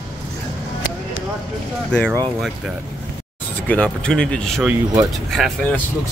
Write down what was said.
They're all like that. This is a good opportunity to show you what half-ass looks